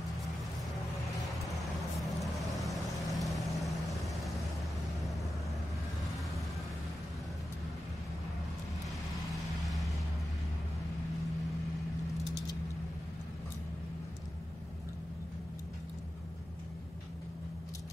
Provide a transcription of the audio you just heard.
(no speech)